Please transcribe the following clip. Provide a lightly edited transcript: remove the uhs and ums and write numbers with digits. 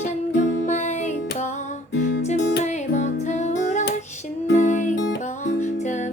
ฉันก็ไม่บอก จะไม่บอกเธอว่ารักฉันไม่บอกเธอ